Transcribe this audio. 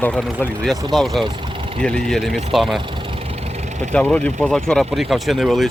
Вже не залізу. Я сюди вже ось еле-еле містами. Хоча вроді позавчора приїхав, ще невеличкий.